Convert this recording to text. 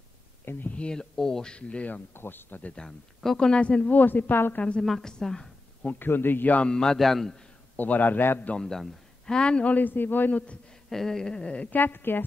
En hel årslön kostade den. Kokonaisen vuosipalkan se maksaa. Hon kunde gömma den och vara rädd om den. Hän olisi voinut kätkeä.